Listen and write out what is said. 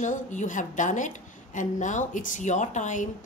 You have done it, and now it's your time.